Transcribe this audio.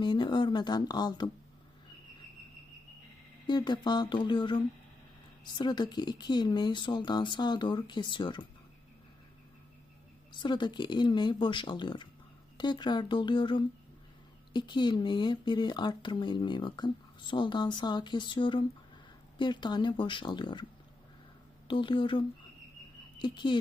İlmeğini örmeden aldım. Bir defa doluyorum. Sıradaki iki ilmeği soldan sağa doğru kesiyorum. Sıradaki ilmeği boş alıyorum. Tekrar doluyorum. İki ilmeği, biri arttırma ilmeği bakın. Soldan sağa kesiyorum. Bir tane boş alıyorum. Doluyorum. İki.